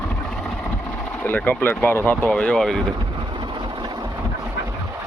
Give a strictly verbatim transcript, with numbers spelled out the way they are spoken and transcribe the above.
એટલે કમ્પ્લીટ પારો થતો આવે જો આવી રીતે.